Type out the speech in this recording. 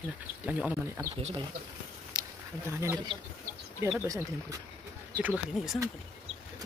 अनि अनुमानले अब हेर्छु भयो। अन्त यहाँनिर बिहा भएछ। अनि त्यहाँदेखि यो ठुलो खाले होइन, यो सानो खाले।